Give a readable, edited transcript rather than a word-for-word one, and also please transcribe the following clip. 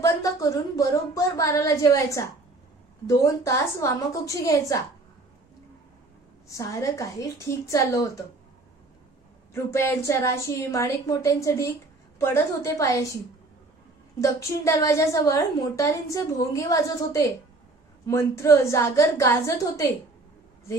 बंद करून बरोबर 12ला जेवायचा. 2 तास वामकुक्षी घ्यायचा. सारं काही ठीक चाललं होतं. रुपयांच्या राशी, माणिक मोत्यांचे ढीग पडत होते पायाशी. दक्षिण दरवाजाजवळ मोटारींचे भोंगे वाजत होते. मंत्र जागर गाजत होते.